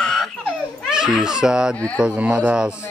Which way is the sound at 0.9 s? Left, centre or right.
Centre.